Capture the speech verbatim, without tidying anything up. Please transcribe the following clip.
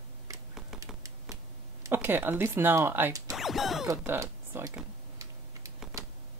Okay, at least now I got that, so I can.